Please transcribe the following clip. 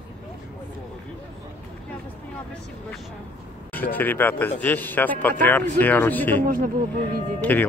Я вас поняла, спасибо большое. Слушайте, ребята, здесь сейчас патриарх всея Руси. Можно было бы увидеть, да? Кирилл.